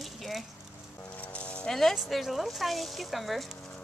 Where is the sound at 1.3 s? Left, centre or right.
Centre.